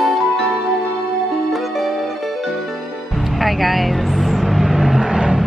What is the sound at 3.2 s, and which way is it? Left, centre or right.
Vehicle, centre.